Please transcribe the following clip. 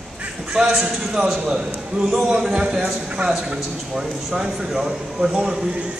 The class of 2011, we will no longer have to ask our classmates each morning to try and figure out what homework we